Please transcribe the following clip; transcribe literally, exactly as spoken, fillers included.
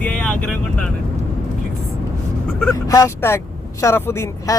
അതിയായ ആഗ്രഹം കൊണ്ടാണ്. Please. Hash tag Sharafuddin.